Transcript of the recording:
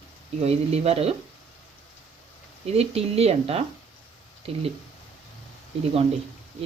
ఇగో ఇది లివరు, ఇది టిల్లీ అంట, టిల్లీ. ఇదిగోండి.